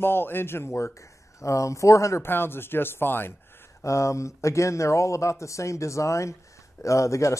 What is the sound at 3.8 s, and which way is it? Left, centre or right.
Speech, left.